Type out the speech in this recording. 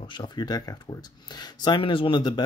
Shuffle your deck afterwards. Simon is one of the best.